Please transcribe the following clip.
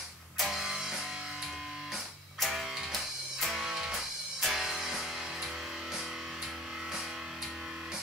(no speech)